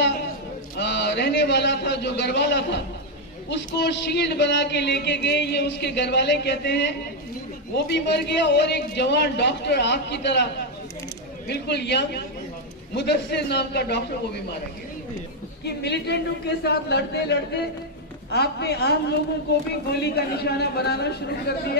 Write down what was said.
रहने वाला था, जो घरवाला था, उसको शील्ड बना के लेके गए, ये उसके घर वाले कहते हैं, वो भी मर गया। और एक जवान डॉक्टर आपकी तरह बिल्कुल यंग, मुदस्सिर नाम का डॉक्टर, वो भी मारा गया। कि मिलिटेंटों के साथ लड़ते लड़ते आपने आम लोगों को भी गोली का निशाना बनाना शुरू कर दिया।